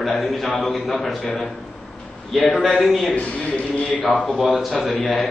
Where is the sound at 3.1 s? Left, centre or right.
Left.